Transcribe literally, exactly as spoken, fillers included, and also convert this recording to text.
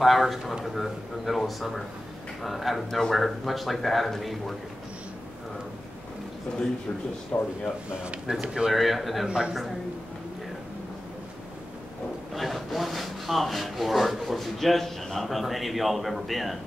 Flowers come up in the, the middle of summer uh, out of nowhere, much like the Adam and Eve orchid. Um, So these are just starting up now. The Tipularia and the Plectrum. Yeah. I have one comment or, or suggestion. I don't know if any of y'all have ever been.